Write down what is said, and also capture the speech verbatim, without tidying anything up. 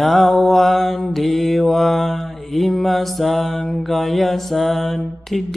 Nawan dewa imasang kayasan.